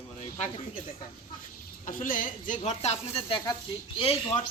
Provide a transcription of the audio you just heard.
ফাঁকে থেকে দেখান। আসলে যে ঘরটা আপনাদের দেখাচ্ছি, এই ঘর।